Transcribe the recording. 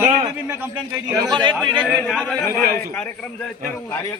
મેં કમ્પ્લેન કરી. એક મિનિટ, એક મિનિટ. કાર્યક્રમ છે અત્યારે.